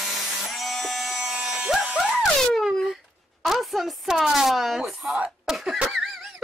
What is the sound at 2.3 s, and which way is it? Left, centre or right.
Baby cry, centre.